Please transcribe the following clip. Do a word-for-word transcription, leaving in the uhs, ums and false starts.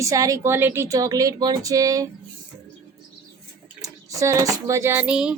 સારી quality chocolate પણ છે, સરસ મજાની.